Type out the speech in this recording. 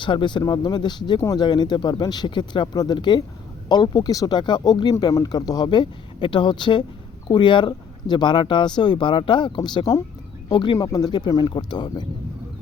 সার্ভিসের মাধ্যমে দেশের যে কোনো জায়গায় নিতে পারবেন। সেক্ষেত্রে আপনাদেরকে অল্প কিছু টাকা অগ্রিম পেমেন্ট করতে হবে। এটা হচ্ছে কুরিয়ার যে ভাড়াটা আছে, ওই ভাড়াটা কমসে কম অগ্রিম আপনাদেরকে পেমেন্ট করতে হবে।